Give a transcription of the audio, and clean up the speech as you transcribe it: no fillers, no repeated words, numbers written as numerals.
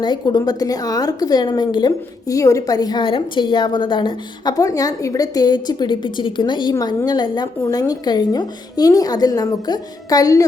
കുടുംബത്തിലെ ആർക്ക് വേണമെങ്കിലും ഈ ഒരു പരിഹാരം ചെയ്യാവുന്നതാണ്. അപ്പോൾ ഞാൻ ഇവിടെ തേച്ച് പിടിപ്പിച്ചിരിക്കുന്ന ഈ മഞ്ഞളെല്ലാം ഉണങ്ങിക്കഴിഞ്ഞു. ഇനി അതിൽ നമുക്ക് കല്ല്